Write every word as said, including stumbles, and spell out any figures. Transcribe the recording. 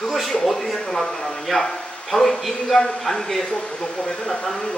그것이 어디에서 나타나느냐? 바로 인간 관계에서 도덕법에서 나타나는.